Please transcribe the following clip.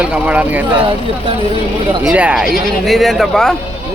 అమ్మడానికి అయితే. ఇదే, ఇది నీదెంతబ్బా?